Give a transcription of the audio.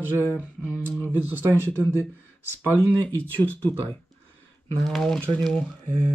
Że wydostają się tędy spaliny i ciut tutaj na łączeniu.